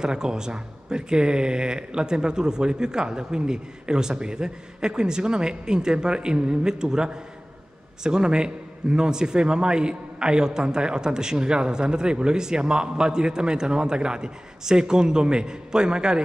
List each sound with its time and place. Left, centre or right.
0.0 s a man's voice: centre